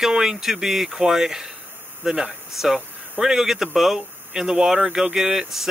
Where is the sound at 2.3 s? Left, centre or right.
Centre.